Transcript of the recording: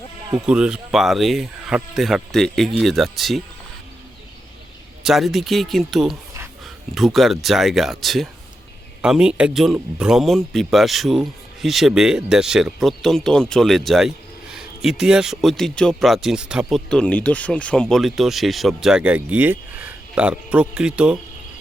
পুকুরের পাড়ে হাঁটতে হাঁটতে এগিয়ে যাচ্ছি। চারিদিকেই কিন্তু ঢুকার জায়গা আছে। আমি একজন ভ্রমণ পিপাসু হিসেবে দেশের প্রত্যন্ত অঞ্চলে যাই। ইতিহাস, ঐতিহ্য, প্রাচীন স্থাপত্য নিদর্শন সম্বলিত সেই সব জায়গায় গিয়ে তার প্রকৃত।